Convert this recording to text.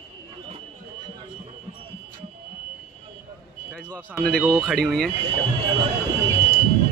Guys वो आप सामने देखो, वो खड़ी हुई हैं।